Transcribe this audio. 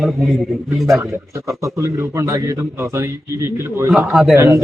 കൂടിയിരിക്കും been ബാഗിൽ. Purposefully group ഉണ്ടാക്കിയിട്ടും അവസാനം ഈ വീക്കിൽ പോയി. അതെ.